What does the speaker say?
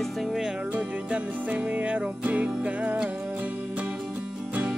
Sengve arlo juidam ne sengve arong pikan.